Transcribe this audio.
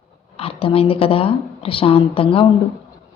అర్థమైంది కదా? ప్రశాంతంగా ఉండు.